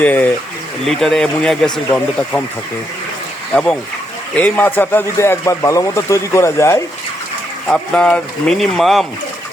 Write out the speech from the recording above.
লিটারে অ্যামোনিয়া গ্যাসের গন্ধটা কম থাকে। এবং এই মাচাটা যদি একবার ভালো মতো তৈরি করা যায়, আপনার মিনিমাম